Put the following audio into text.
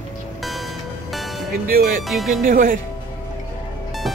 You can do it. You can do it.